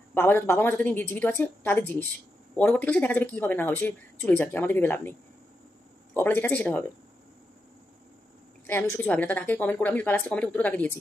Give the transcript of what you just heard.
বাবা মা যতদিন জীবিত আছে তাদের জিনিস, পরবর্তীকালে সে দেখা যাবে কী হবে না হবে, সে চলে যাক, আমাদের ভেবে লাভ নেই। কপালে যেটা আছে সেটা হবে। তাই আমি ওসব কিছু ভাবি না। তাকে কমেন্ট করে আমি লাস্টে কমেন্টে উত্তরও তাকে দিয়েছি।